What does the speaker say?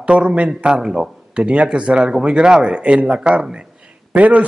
Atormentarlo. Tenía que ser algo muy grave en la carne. Pero el